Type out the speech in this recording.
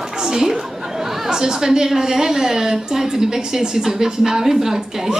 Zie? Ze spenderen de hele tijd in de backstage zitten een beetje naar haar wenkbrauw te kijken.